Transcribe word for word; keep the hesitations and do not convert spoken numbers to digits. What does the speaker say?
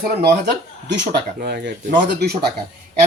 হলো ন হাজার দুইশো টাকা। নয় হাজার। ন হাজার দুইশো টাকা।